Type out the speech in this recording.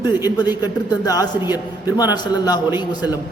என்பதை கற்றுத்தந்த ஆசிரியர் பெருமானார் ஸல்லல்லாஹு அலைஹி வஸல்லம்.